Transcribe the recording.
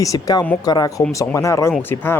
29 มกราคม 2565